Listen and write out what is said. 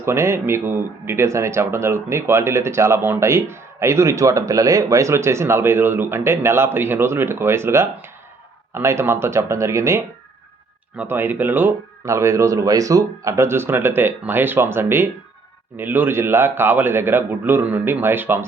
చేసుకొని మీకు డీటెయిల్స్ అనేవి చెప్పడం జరుగుతుంది. క్వాలిటీలు అయితే చాలా బాగుంటాయి. 5 రిచ్ వాటం పిల్లలే. వయసులు వచ్చేసి 45 రోజులు, అంటే నెల 15 రోజులు వీటికి వయసులుగా అన్న అయితే మనతో చెప్పడం జరిగింది. మొత్తం 5 పిల్లలు, 45 రోజులు వయసు. అడ్రస్ చూసుకున్నట్లయితే మహేష్ ఫార్మ్స్ అండి. నెల్లూరు జిల్లా కావలి దగ్గర గుడ్లూరు నుండి మహేష్ ఫార్మ్స్.